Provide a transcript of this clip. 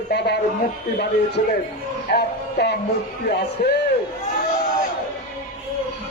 বাবার মূর্তি বানিয়েছিলেন, একটা মূর্তি আছে।